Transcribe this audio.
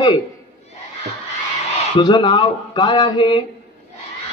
तुझं नाव काय आहे?